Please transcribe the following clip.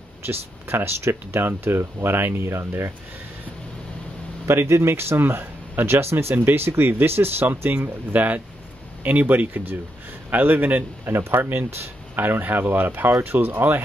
Just kind of stripped it down to what I need on there. But I did make some adjustments, and basically this is something that anybody could do. I live in an apartment. I don't have a lot of power tools. All I